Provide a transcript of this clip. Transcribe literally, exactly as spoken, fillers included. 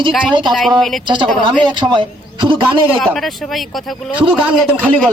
Music ছাড়াই কাজ করার গাইডলাইন মেনে চলতে চেষ্টা করবেন। আমি হবে। এক সময় শুধু গানে গাইতাম, আপনারা সবাই এই কথাগুলো শুধু গান গাইতাম খালি গলায়।